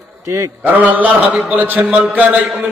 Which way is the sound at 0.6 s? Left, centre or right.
Right.